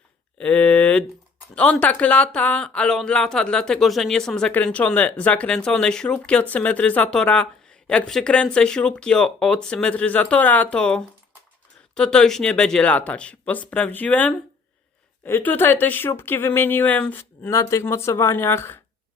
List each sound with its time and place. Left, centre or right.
0.3 s speech: left
2.6 s speech: centre
3.8 s speech: centre
4.1 s speech: centre
4.5 s speech: left
6.5 s speech: left
10.8 s speech: centre
12.9 s speech: left
16.8 s speech: left
17.5 s speech: left
17.8 s speech: left
18.4 s speech: left